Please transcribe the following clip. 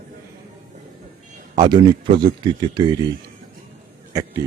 আধুনিক প্রযুক্তিতে তৈরি একটি।